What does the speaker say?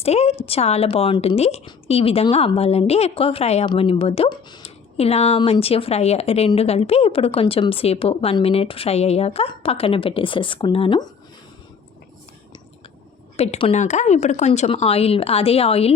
చాలా బాగుంటుంది. ఈ విధంగా అవ్వాలండి, ఎక్కువ ఫ్రై అవ్వనివ్వద్దు. ఇలా మంచిగా ఫ్రై రెండు కలిపి ఇప్పుడు కొంచెం సేపు 1 మినిట్ ఫ్రై అయ్యాక పక్కన పెట్టేసేసుకున్నాను. పెట్టుకున్నాక ఇప్పుడు కొంచెం ఆయిల్, అదే ఆయిల్.